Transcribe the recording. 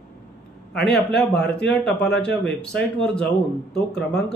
आणि आपल्या भारतीय टपालाच्या वेबसाईटवर जाऊन तो क्रमांक.